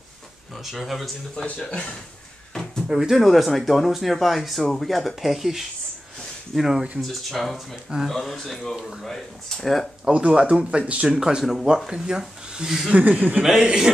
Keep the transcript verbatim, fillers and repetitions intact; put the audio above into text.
Not sure, I haven't seen the place yet. Well, we do know there's a McDonald's nearby, so we get a bit peckish. You know, we can just travel to McDonald's and go over right. Yeah, although I don't think the student card's going to work in here. They might.